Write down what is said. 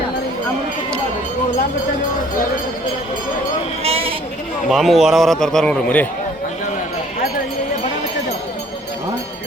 ಮಾಮು ವಾರ ವಾರ ತರ್ತಾರೆ ನೋಡ್ರಿ ಮರಿ.